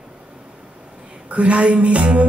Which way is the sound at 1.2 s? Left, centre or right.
Right.